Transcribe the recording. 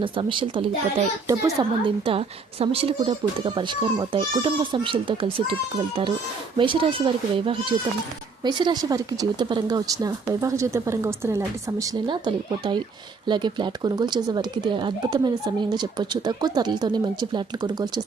సమస్యలు తొలగిపోతాయి. డబ్బు సంబంధిత సమస్యలు కూడా పూర్తిగా పరిష్కారం అవుతాయి. కుటుంబ సమస్యలతో కలిసి ట్రిప్కు వెళ్తారు. మేషరాశి వారికి వైవాహిక జీవితం. మేషరాశి వారికి జీవితపరంగా వచ్చిన వైవాహిక జీవితపరంగా వస్తున్న ఎలాంటి సమస్యలైనా తొలగిపోతాయి. అలాగే ఫ్లాట్ కొనుగోలు చేసే వారికి ఇది అద్భుతమైన సమయంగా చెప్పొచ్చు. తక్కువ ధరలతోనే మంచి ఫ్లాట్లు కొనుగోలు చేస్తారు.